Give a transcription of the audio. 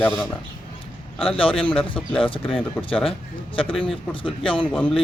ಲ್ಯಾಬ್ದಾಗ. ಅಲ್ಲಿ ಅವ್ರು ಏನು ಮಾಡ್ಯಾರ, ಸ್ವಲ್ಪ ಸಕ್ಕರೆ ನೀರು ಕುಡ್ಸ್ಯಾರ. ಸಕ್ಕರೆ ನೀರು ಕುಡಿಸ್ಕೊಟ್ಟಿಗೆ ಅವ್ನಿಗೆ ಒಮ್ಮೆಲೆ.